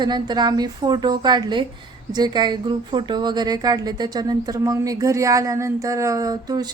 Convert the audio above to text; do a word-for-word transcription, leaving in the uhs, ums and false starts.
त्यानंतर आम्ही फोटो काढले, जे काही ग्रुप फोटो वगैरे काढले. त्याच्यानंतर मग मी घरी आल्यानंतर तुळशी.